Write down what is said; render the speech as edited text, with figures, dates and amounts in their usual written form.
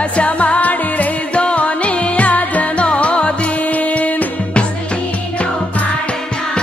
માડી રહી જોની આજનો દિન. પગલીનો.